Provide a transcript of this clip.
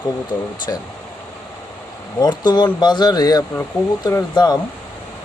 কবুতর, বুঝছেন? বর্তমান বাজারে আপনার কবুতরের দাম।